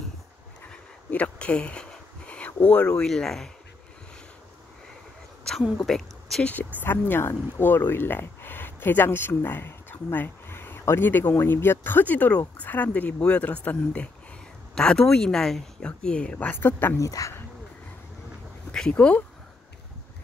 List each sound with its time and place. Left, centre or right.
0.7 s a sound: left
3.1 s speech: centre
5.8 s a woman's voice: centre
6.4 s speech: left
14.8 s speech: centre
16.5 s speech: left
17.0 s speech: left
18.7 s speech: centre